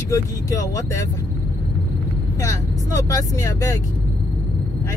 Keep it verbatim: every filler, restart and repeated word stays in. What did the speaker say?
Go gị ike or whatever. Yeah, snow pass me, abeg. I.